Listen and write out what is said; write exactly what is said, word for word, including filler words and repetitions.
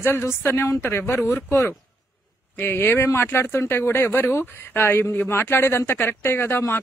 ప్రజలు చూస్తూనే ఉంటారు, ఎవరు ఊరుకోరు. ఏమేం మాట్లాడుతుంటే కూడా ఎవరు మాట్లాడేదంతా కరెక్టే కదా మా.